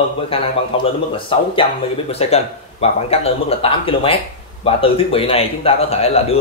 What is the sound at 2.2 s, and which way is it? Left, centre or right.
A man's voice, left.